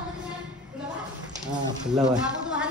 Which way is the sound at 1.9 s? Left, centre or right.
Centre.